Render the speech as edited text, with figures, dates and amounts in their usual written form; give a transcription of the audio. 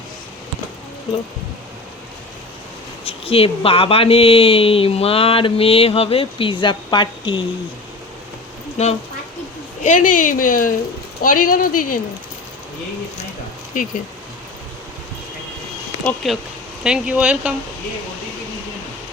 হলো। কে বাবা নেই, মার মেয়ে হবে পিৎজা পার্টি। না, এ নেই, অরিগানো दीजिए ना। ठीक है, okay okay, thank you, welcome.